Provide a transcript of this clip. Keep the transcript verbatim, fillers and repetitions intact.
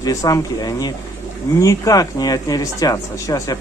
Две самки, они никак не отнерестятся. Сейчас я